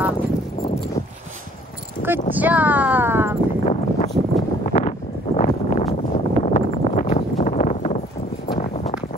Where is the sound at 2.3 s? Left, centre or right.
Centre.